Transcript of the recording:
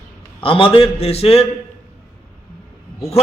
আমাদের দেশের।